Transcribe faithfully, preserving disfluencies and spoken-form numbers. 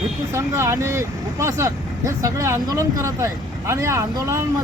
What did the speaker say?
भिक्खू संघ आणि उपासक हे सगळे आंदोलन करत आहे आणि या आंदोलनामध्ये.